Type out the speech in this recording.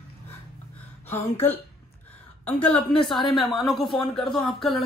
हाँ uncle, uncle अपने सारे मेहमानों को फोन कर दो, आपका लड़का।